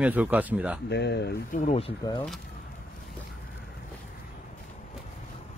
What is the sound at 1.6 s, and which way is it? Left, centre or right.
Speech, left.